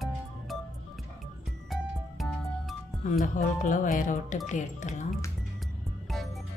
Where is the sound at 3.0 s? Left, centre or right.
Left.